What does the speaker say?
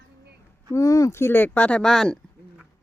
ขี้เหล็กป้าไทยบ้าน